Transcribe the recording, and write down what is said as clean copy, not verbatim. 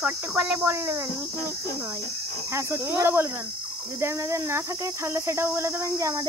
সত্যি করলে বলবেন, মিটি মিটি নয়। হ্যাঁ, সত্যি করে বলবেন। যদি আপনাদের না থাকে তাহলে সেটাও বলে দেবেন যে আমাদের।